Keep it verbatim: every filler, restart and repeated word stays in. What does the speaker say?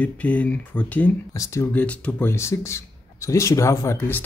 Pin fourteen, I still get two point six. So this should have at least.